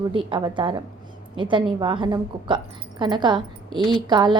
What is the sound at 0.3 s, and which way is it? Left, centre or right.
A woman's voice, centre.